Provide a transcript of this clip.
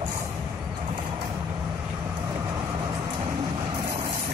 (no speech)